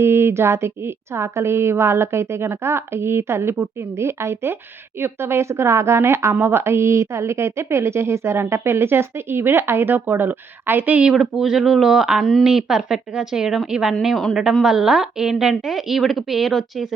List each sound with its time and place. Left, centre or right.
0.0 s a woman's voice: right
11.1 s a woman's voice: centre